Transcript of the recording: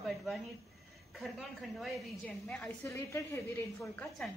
Barwani, Khargone, Khandwa reason में isolated heavy rainfall का chance.